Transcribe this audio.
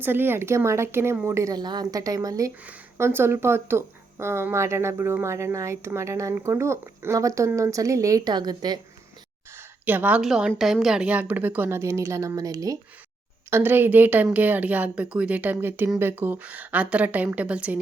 ಸಲ ಅಡುಗೆ ಮಾಡೋಕ್ಕೇ ಮೂಡಿರಲ್ಲ. ಅಂಥ ಟೈಮಲ್ಲಿ ಒಂದು ಸ್ವಲ್ಪ ಹೊತ್ತು ಮಾಡೋಣ ಬಿಡು, ಮಾಡೋಣ, ಆಯಿತು ಮಾಡೋಣ ಅಂದ್ಕೊಂಡು ಅವತ್ತೊಂದೊಂದು ಸಲ ಲೇಟ್ ಆಗುತ್ತೆ. ಯಾವಾಗಲೂ ಆನ್ ಟೈಮ್ಗೆ ಅಡುಗೆ ಆಗಿಬಿಡ್ಬೇಕು ಅನ್ನೋದೇನಿಲ್ಲ ನಮ್ಮ ಮನೇಲಿ. ಅಂದರೆ ಇದೇ ಟೈಮ್ಗೆ ಅಡುಗೆ ಆಗಬೇಕು, ಇದೇ ಟೈಮ್ಗೆ ತಿನ್ನಬೇಕು, ಆ ಥರ ಟೈಮ್ ಟೇಬಲ್ಸ್.